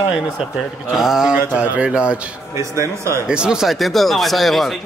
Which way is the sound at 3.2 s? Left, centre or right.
Centre.